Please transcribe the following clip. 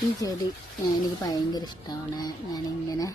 ഈ ചെടി എനിക്ക് ഭയങ്കര ഇഷ്ടമാണ്. ഞാനിങ്ങനെ.